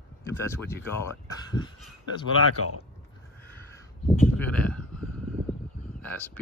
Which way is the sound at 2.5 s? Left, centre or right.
Left.